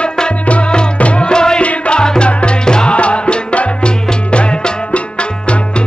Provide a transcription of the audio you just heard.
सजदों को इबादत याद करती है।